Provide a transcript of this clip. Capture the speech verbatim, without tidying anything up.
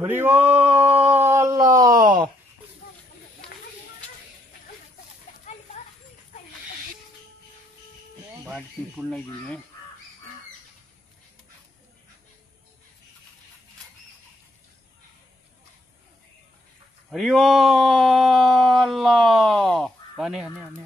ହରିବୋଲ। ବାଟ ପିପୁଲ ନାଇଁ ଯିବେ। ହରିବୋଲ। ପାନି, ପାନି, ପାନି।